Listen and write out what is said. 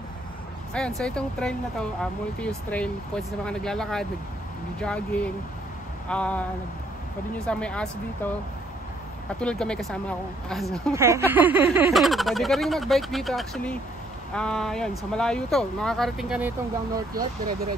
Ayan, so itong trail na to, multi-use trail, pwede sa mga naglalakad, nag-jogging, pwede nyo sa may aso dito. Katulad kami, kasama akong aso. Pwede ka rin magbike dito actually. Ayan, so malayo to. Makakarating ka na ito hanggang North York, dire-dire.